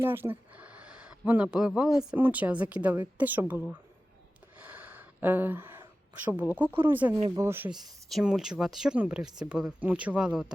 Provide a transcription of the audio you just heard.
Пляжних. Вона поливалась, мульча закидали те, що було. Що було? Кукурузя, не було щось чим мульчувати. Чорнобривці були, мульчували отак.